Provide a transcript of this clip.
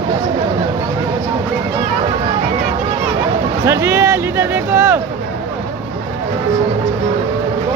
Sir जी इधर देखो।